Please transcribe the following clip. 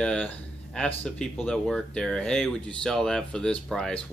Ask the people that work there, hey, would you sell that for this price?